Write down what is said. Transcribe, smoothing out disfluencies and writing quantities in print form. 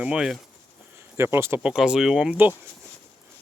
Немає. Я просто показую вам до.